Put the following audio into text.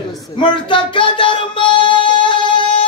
موږ ته قدر.